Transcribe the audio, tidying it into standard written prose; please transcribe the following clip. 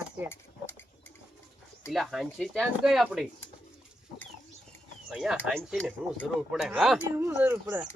એટલે હાંસી ત્યાં ગઈ આપણી. અહીંયા હાંસી ને શું જરૂર પડે? હા. શું જરૂર પડે?